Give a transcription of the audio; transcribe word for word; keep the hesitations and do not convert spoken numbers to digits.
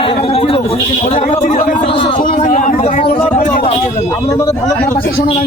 আমরা ওনারে ভালো।